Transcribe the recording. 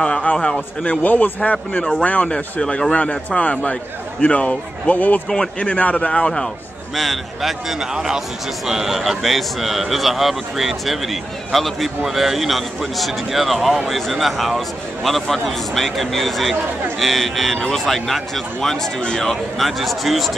Outhaus, and then what was happening around that shit, like around that time, like, you know, what was going in and out of the Outhaus? Man, back then the Outhaus was just a base, it was a hub of creativity. Hella people were there, you know, just putting shit together, always in the house. Motherfuckers was making music, and it was like not just one studio, not just two studios.